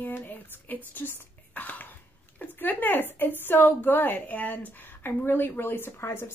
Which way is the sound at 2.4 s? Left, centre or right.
Left.